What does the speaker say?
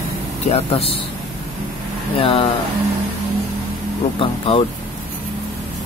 Di atasnya lubang baut.